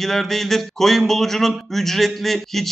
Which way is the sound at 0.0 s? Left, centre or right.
Centre.